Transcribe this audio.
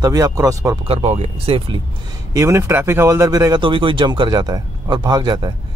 तभी आप क्रॉस कर पाओगे safely. Even if traffic हवलदार भी रहेगा तो भी कोई जंप कर जाता है और भाग जाता है।